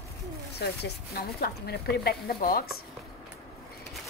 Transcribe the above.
So it's just normal plastic. I'm going to put it back in the box.